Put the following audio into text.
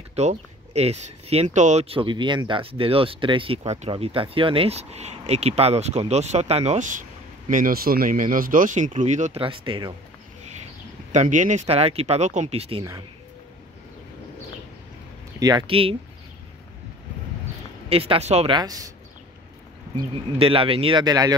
Es 108 viviendas de 2, 3 y 4 habitaciones, equipados con dos sótanos, -1 y -2, incluido trastero. También estará equipado con piscina. Y aquí, estas obras de la avenida de la